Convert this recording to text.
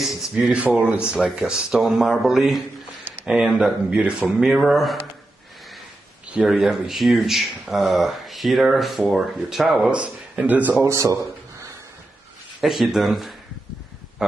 It's beautiful. It's like a stone marbly, and a beautiful mirror. Here you have a huge heater for your towels, and there's also a hidden